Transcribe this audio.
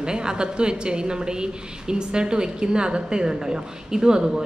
അകത്ത് വെച്ച് നമ്മുടെ ഈ ഇൻസേർട്ട് വെക്കുന്ന അകത്തെ ഇതുണ്ടല്ലോ, ഇതും അതുപോലെ.